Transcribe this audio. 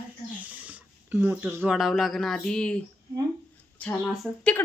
Motor जोडावं लागण आधी. छान असं तिकडं.